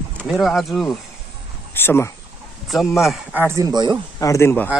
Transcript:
मेरो आज सम्म जम्मा 8 दिन भयो। 8 दिन भयो।